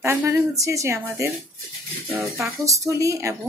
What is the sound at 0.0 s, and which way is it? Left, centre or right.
Speech, right.